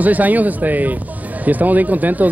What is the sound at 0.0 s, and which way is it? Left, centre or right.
A man's voice, right.